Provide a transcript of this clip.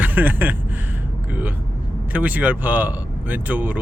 그 테구시갈파 왼쪽으로.